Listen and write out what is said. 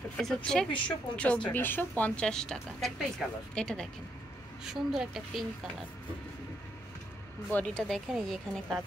এটা হচ্ছে 2450 টাকা। একটাই কালার। এটা দেখেন সুন্দর একটা পিঙ্ক কালার, বডিটা দেখেন এই যে এখানে কাজ।